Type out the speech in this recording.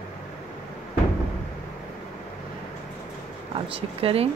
आप चेक करें।